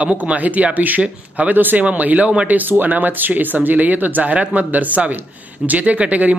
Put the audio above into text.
અમુક માહિતી આપી છે. હવે દોસ્તો, એમાં મહિલાઓ માટે શું અનામત છે એ સમજી લઈએ. તો જાહેરાતમાં દર્શાવેલ જે તે કેટેગરીમાં.